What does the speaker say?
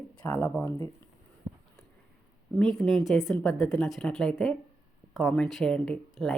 చాలా బాగుంది. మీకు నేను చేసిన పద్ధతి నచ్చినట్లయితే కామెంట్ చేయండి, లైక్.